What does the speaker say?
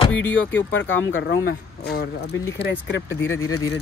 Video के ऊपर काम कर रहा हूँ मैं, और अभी लिख रहे हैं स्क्रिप्ट धीरे धीरे धीरे।